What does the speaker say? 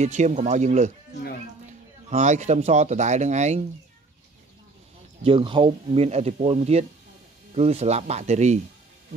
ឈាមកុំឲ្យយើងលើសហើយខ្ទឹមសដដែលនឹងឯងយើងហូបមានឥទ្ធិពលមួយទៀតគឺស្លាប់បាក់តេរី។